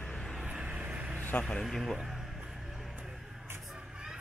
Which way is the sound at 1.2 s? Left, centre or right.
Left.